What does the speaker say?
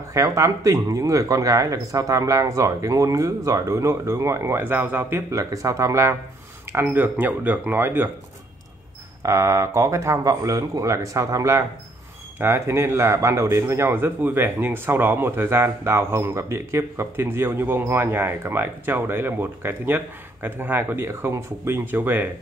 Khéo tán tỉnh những người con gái là cái sao Tham Lang, giỏi cái ngôn ngữ, giỏi đối nội, đối ngoại, ngoại giao, giao tiếp là cái sao Tham Lang. Ăn được, nhậu được, nói được, có cái tham vọng lớn cũng là cái sao Tham Lang. Đấy, thế nên là ban đầu đến với nhau rất vui vẻ, nhưng sau đó một thời gian đào hồng gặp địa kiếp, gặp thiên diêu như bông hoa nhài cả mãi cứ châu. Đấy là một cái thứ nhất. Cái thứ hai có địa không phục binh chiếu về.